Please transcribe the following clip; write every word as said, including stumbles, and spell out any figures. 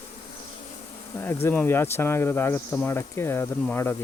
Maximum ಯಾವ್ದು ಚೆನ್ನಾಗಿರೋದು ಆಗುತ್ತೆ ಮಾಡೋಕ್ಕೆ, ಅದನ್ನು ಮಾಡೋದು.